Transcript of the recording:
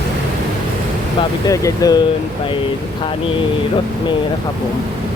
บาร์ปีเตอร์จะเดินไปสถานีรถเมล์นะครับผม